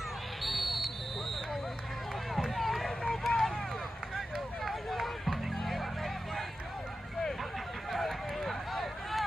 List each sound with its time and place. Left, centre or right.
0.4 s basketball bounce: centre
2.5 s run: centre
3.3 s vehicle: centre
4.6 s music: centre
7.9 s a sound: centre